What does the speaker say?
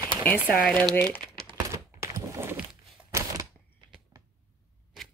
Inside of it.